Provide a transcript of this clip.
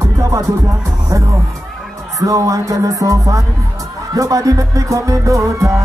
Slow and girl, so fine. Your body make me come in no time.